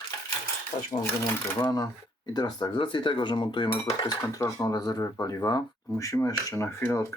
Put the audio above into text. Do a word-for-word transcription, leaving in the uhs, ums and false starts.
Taśma zdemontowana. I teraz tak, z racji tego, że montujemy płytkę z kontrolką rezerwy paliwa, to musimy jeszcze na chwilę.